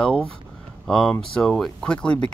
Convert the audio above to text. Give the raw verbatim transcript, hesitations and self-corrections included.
Um, so it quickly became